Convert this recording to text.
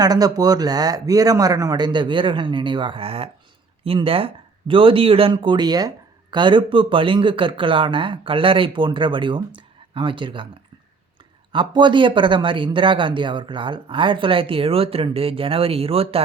நடந்த போரில் வீரமரணம் அடைந்த வீரர்கள் நினைவாக இந்த ஜோதியுடன் கூடிய கருப்பு பளிங்கு கற்களான கல்லறை போன்ற வடிவம் அமைச்சிருக்காங்க. அப்போதைய பிரதமர் இந்திரா காந்தி அவர்களால் 1972 ஜனவரி 26.